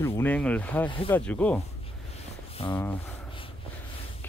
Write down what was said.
운행을 해가지고.